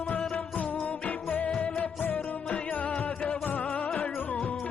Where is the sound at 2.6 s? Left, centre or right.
Left.